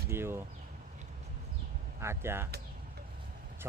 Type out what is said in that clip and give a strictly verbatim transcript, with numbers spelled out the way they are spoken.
วิว อาจจะ